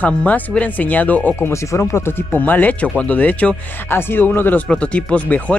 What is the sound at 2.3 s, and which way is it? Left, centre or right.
Speech, left.